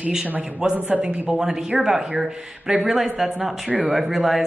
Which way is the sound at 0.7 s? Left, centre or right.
Right.